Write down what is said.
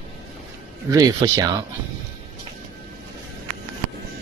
瑞福乡。